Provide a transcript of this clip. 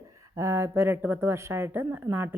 ഇപ്പോൾ ഒരു 8-10 വർഷമായിട്ട് നാട്ടിൽ.